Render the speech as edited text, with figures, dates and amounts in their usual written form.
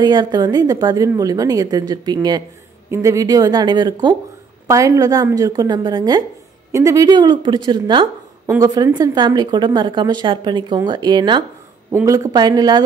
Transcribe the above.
பரிகாரத்தை வந்து இந்த பதிவின் மூலிமா நீங்கள் தெரிஞ்சிருப்பீங்க. இந்த வீடியோ வந்து அனைவருக்கும் பயனுள்ளதாக அமைஞ்சிருக்கும் நம்புகிறேங்க. இந்த வீடியோ உங்களுக்கு பிடிச்சிருந்தா உங்கள் friends and family கூட மறக்காமல் ஷேர் பண்ணிக்கோங்க. ஏன்னா உங்களுக்கு பயனில்லாத